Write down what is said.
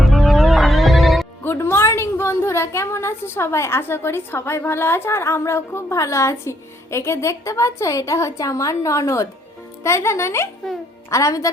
Good morning বন্ধুরা, কেমন আছো সবাই? আশা করি সবাই ভালো আছো আর আমরাও খুব ভালো আছি। একে দেখতে পাচ্ছ, এটা হচ্ছে আমার ননদ, তাই না ননি? আর আমি তো।